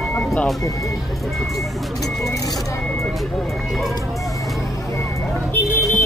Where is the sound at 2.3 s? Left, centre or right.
Left.